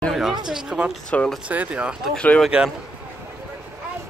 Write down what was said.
Here we are, just come out the toilets, here they are, the crew again.